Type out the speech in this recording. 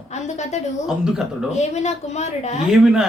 అందుకతడు, అందుకతడు, ఏమి నా కుమారుడా, ఏమి నా